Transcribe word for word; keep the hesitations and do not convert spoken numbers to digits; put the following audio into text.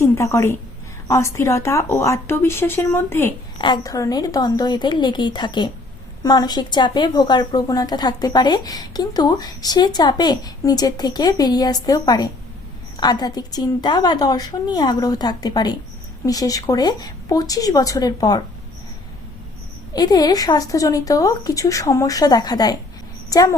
চিন্তা করে। অস্থিরতা ও আত্মবিশ্বাসের মধ্যে এক ধরনের দ্বন্দ্ব এদের লেগেই থাকে। মানসিক চাপে ভোগার প্রবণতা থাকতে পারে, কিন্তু সে চাপে নিজের থেকে বেরিয়ে আসতেও পারে। আধ্যাত্মিক চিন্তা বা দর্শন নিয়ে আগ্রহ থাকতে পারে, বিশেষ করে পঁচিশ বছরের পর। এদের স্বাস্থ্যজনিত কিছু সমস্যা দেখা দেয়, যেমন।